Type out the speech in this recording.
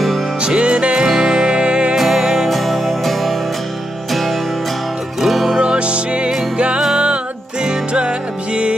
ချင်တယ်။ ကိုယ်တော်ရှင်က သင့်အတွက် အဖြေ